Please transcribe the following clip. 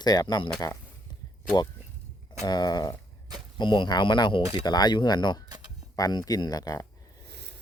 แซ่บนำนะครับ พวก มะม่วงหาวมะนาวโหสิก็หลายอยู่เฮือนเนาะ ปั่นกินแล้วก็